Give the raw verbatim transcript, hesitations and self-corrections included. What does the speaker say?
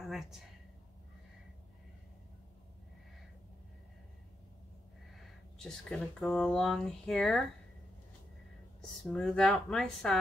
On it. Just gonna go along here, smooth out my side.